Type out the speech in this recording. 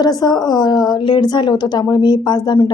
तर असं लेट झालं होतं, त्यामुळे मी 5-10 मिनटां.